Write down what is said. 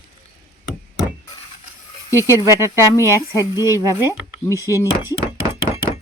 কেকের ব্যাটারটা আমি এক সাইড দিয়ে এইভাবে মিশিয়ে নিচ্ছি।